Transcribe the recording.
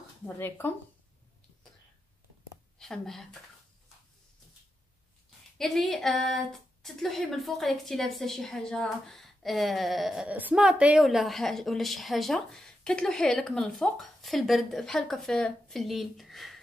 نوريكم بحال ما هكا، يعني تتلوحي من الفوق الا كنتي لابسه شي حاجة سماطي ولا شي حاجة، كتلوحي عليك من الفوق في البرد بحال هكا في الليل.